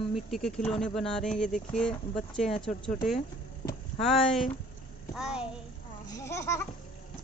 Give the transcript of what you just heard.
मिट्टी के खिलौने बना रहे हैं। ये देखिए बच्चे हैं छोटे छोटे। हाय। हाय।